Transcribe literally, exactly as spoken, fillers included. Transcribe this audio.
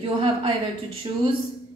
You have either to choose.